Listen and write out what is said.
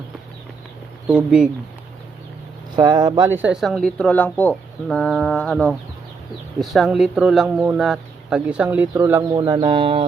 Tubig. Bali sa isang litro lang po na ano, isang litro lang muna, tag isang litro lang muna na.